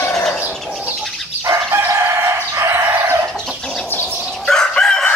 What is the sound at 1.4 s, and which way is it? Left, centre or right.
Chicken, right.